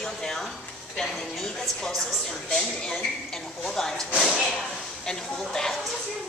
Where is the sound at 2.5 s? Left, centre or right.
Centre.